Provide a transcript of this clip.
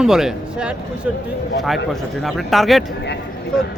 বলে? 60 65। 60 65। আপনার টার্গেট?